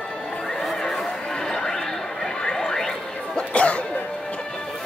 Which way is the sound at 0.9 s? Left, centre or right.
Centre.